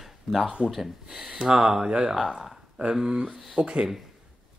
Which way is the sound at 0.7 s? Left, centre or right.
Centre.